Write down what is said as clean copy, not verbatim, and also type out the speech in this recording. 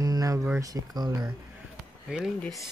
Versicolor. Really, this